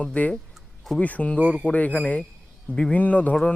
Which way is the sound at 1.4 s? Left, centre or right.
Right.